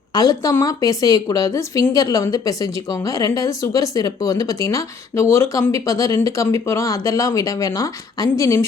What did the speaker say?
அழுத்தமாக பிசையக்கூடாது, ஃபிங்கரில் வந்து பிசைஞ்சிக்கோங்க. ரெண்டாவது சுகர் சிரப்பு வந்து பார்த்திங்கன்னா இந்த ஒரு கம்பி பதம், 2 கம்பி பதம் அதெல்லாம் விட வேணாம். 5 நிமிஷம்.